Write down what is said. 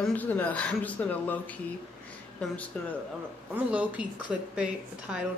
I'm just gonna low key. I'm a low key clickbait the title.